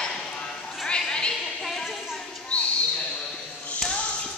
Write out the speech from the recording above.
All right, ready? Pay attention.